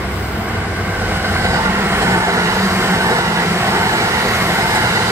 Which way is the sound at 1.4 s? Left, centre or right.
Right.